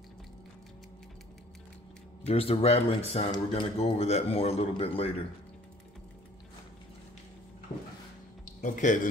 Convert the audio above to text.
There's the rattling sound. We're going to go over that more a little bit later. Okay, the